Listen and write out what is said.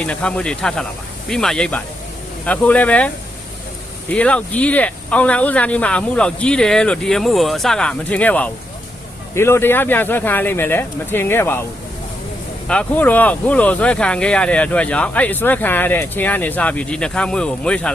နှုတ်ခမ်းမွေးတွေထထလာပါပြီးမှရိတ်ပါတယ်။အခုလည်းပဲဒီလောက်ကြီးတဲ့အောင်လံဥဇာနီမှာအမှုလောက်ကြီးတယ်လို့ဒီအမှုကိုအစကမထင်ခဲ့ပါဘူး။ဒီလိုတရားပြန်ဆွဲခံရလိမ့်မယ်လည်းမထင်ခဲ့ပါဘူး။အခုတော့အခုလိုဆွဲခံခဲ့ရတဲ့အတွက်ကြောင့်အဲ့အဆွဲခံရတဲ့အချိန်ကနေစပြီးဒီနှုတ်ခမ်းမွေးကိုမွေးထား။